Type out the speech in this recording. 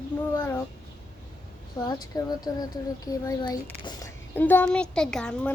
মুবারক। তো আজকের মতো এতটুকু, বাই বাই। কিন্তু আমি একটা গান।